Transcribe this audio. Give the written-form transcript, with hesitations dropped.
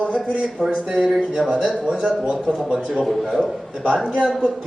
Happy Birthday를 기념하는 one shot one cut 한번 찍어볼까요? 네, 만개한 꽃.